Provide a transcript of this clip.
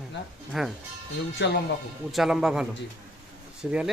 না। হ্যাঁ। উঁচা লম্বা খুব। উঁচা লম্বা ভালো। জি। সিরিয়ালে।